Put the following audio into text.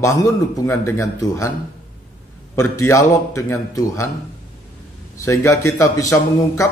Bangun hubungan dengan Tuhan, berdialog dengan Tuhan, sehingga kita bisa mengungkap.